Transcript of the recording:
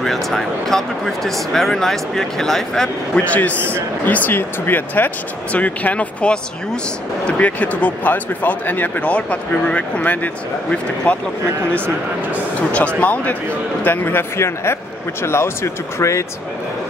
Real time. Coupled with this very nice BLK Live app, which is easy to be attached. So you can of course use the BLK2GO Pulse without any app at all, but we will recommend it with the quad lock mechanism to just mount it. Then we have here an app which allows you to create